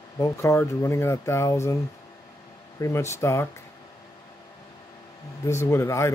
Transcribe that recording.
Both cards are running at 1,000, pretty much stock. This is what it idles.